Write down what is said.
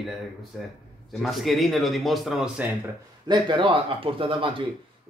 Queste mascherine lo dimostrano sempre. Lei però ha portato avanti.